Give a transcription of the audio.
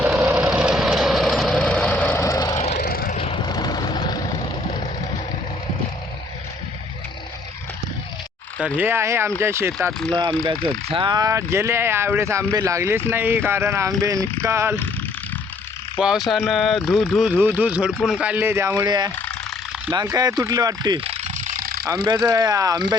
तर हे आहे आमच्या शेतातलं आंब्याचं झाड. गेले यावेळेस आंबे लागलेच नाही, कारण आंबे निकाल पावसानं धू धू धू धू झोडपून काढले, त्यामुळे डांकाय तुटले वाटते आंब्याचं. आंब्या.